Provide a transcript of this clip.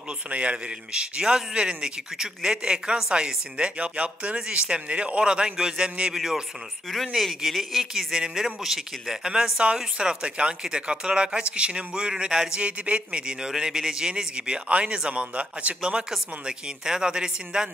Kablosuna yer verilmiş. Cihaz üzerindeki küçük LED ekran sayesinde yaptığınız işlemleri oradan gözlemleyebiliyorsunuz. Ürünle ilgili ilk izlenimlerim bu şekilde. Hemen sağ üst taraftaki ankete katılarak kaç kişinin bu ürünü tercih edip etmediğini öğrenebileceğiniz gibi aynı zamanda açıklama kısmındaki internet adresinden